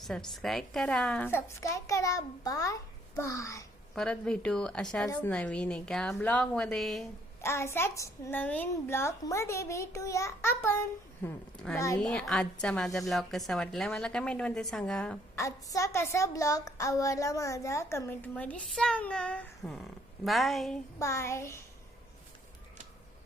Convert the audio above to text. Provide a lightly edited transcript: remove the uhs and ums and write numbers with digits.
Subscribe करा. Subscribe करा. Bye bye. परत भेटू अशाच नवीन एका ब्लॉगमध्ये. असाच नवीन ब्लॉग मध्ये भेटूया आपण. आणि आजचा माझा ब्लॉग कसा वाटला मला कमेंटमध्ये सांगा. आजचा कसा ब्लॉग आवडला माझा कमेंटमध्ये सांगा. बाय. बाय.